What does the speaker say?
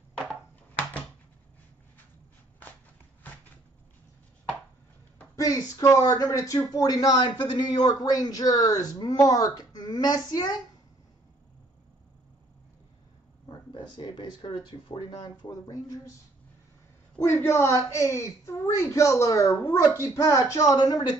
Base card number to 249 for the New York Rangers, Mark Messier. Mark Messier, base card at 249 for the Rangers. We've got a three-color rookie patch auto number to